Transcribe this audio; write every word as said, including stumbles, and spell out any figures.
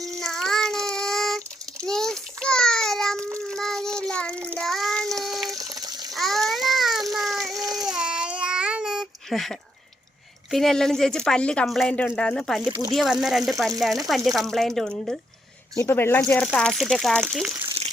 ആണ് നിസ്സാരം അതിലെന്താണ് അവളാണ്. പിന്നെ എല്ലാവരും ചേച്ചി പല്ല് കംപ്ലൈന്റ് ഉണ്ടാന്ന്. പല്ല് പുതിയ വന്ന രണ്ട് പല്ലാണ്, പല്ല് കംപ്ലൈന്റ് ഉണ്ട്. ഇനിയിപ്പോൾ വെള്ളം ചേർത്ത് ആസിഡൊക്കെ ആക്കി.